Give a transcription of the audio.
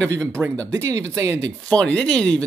Even bring them. They didn't even say anything funny. They didn't even